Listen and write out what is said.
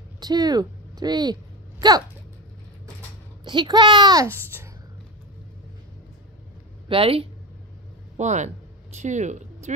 2, 3, go! He crashed! Ready? 1, 2, 3.